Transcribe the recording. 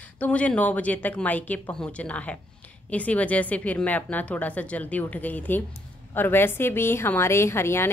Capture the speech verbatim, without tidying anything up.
तो मुझे नौ बजे तक मायके पहुंचना है। इसी वजह से फिर मैं अपना थोड़ा सा जल्दी उठ गई थी। और वैसे भी हमारे हरियाणा।